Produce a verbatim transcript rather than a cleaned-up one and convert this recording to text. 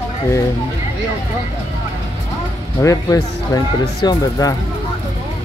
Eh, a ver pues la impresión, ¿verdad?